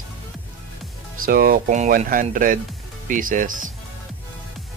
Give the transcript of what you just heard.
So, kung 100 pieces,